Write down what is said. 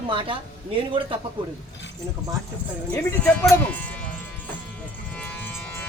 మాట నేను కూడా తప్పకూడదు. నేను ఒక మాట చెప్తాను. ఏమిటి చెప్పడము?